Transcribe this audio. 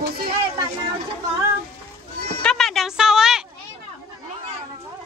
Bạn nào chưa có không? Các bạn đằng sau ấy.